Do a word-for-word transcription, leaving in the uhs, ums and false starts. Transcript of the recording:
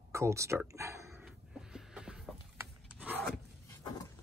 Cold start.